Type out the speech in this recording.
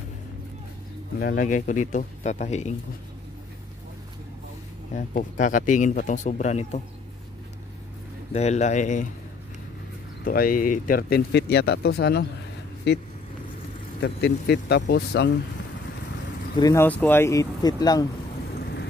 Lalagay ko dito, tatahiin ko. Yan, kakatingin pa tong sobra nito. Dahil ay ito ay 13 feet yata to sa ano, feet. 13 feet, tapos ang greenhouse ko ay 8 feet lang.